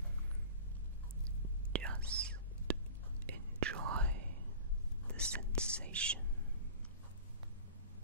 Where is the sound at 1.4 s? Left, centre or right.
Right.